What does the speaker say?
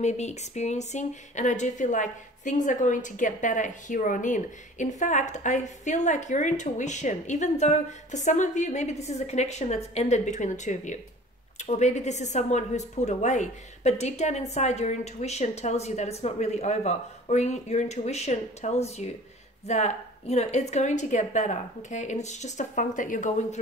May be experiencing, and I do feel like things are going to get better here on in. In fact, I feel like your intuition, even though for some of you, maybe this is a connection that's ended between the two of you, or maybe this is someone who's pulled away, but deep down inside, your intuition tells you that it's not really over, or your intuition tells you that, you know, it's going to get better, okay? And it's just a funk that you're going through.